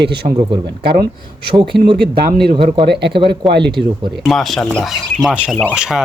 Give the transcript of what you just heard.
দেখে সংগ্রহ করবেন, কারণ শৌখিন মুরগির দাম নির্ভর করে একেবারে কোয়ালিটির উপরে। মাশাআল্লাহ মাশাআল্লাহ।